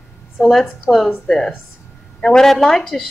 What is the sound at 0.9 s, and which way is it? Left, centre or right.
Speech, centre.